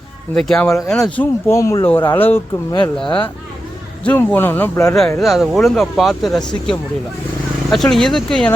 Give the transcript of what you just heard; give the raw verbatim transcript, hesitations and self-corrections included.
இந்த கேமரா. ஏன்னா ஜூம் போக முடியல, ஒரு அளவுக்கு மேலே ஜூம் போனோம்னா ப்ளர் ஆகிடுது. அதை ஒழுங்காக பார்த்து ரசிக்க முடியல. ஆக்சுவலி இதுக்கு எனக்கு.